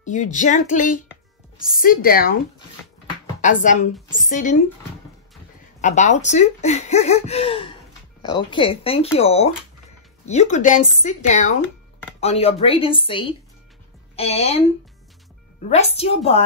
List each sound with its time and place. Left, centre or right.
0.0 s speech: left
3.3 s speech: left
5.8 s speech: left
15.7 s speech: centre